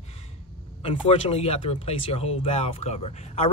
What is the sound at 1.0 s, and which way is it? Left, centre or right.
Speech, centre.